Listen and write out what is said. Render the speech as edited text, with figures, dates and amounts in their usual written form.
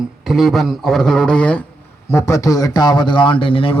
திலீபன் அவர்களுடைய 38வது ஆண்டு நினைவு.